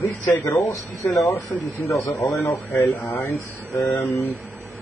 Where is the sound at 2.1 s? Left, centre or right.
Left.